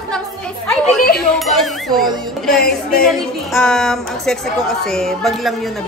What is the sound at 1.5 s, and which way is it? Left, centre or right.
Music, centre.